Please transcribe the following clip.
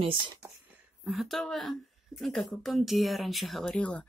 Смесь готовая. Ну, как вы помните, я раньше говорила,